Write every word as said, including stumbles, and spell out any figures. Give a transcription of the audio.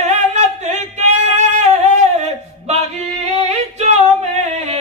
के बगीचों में।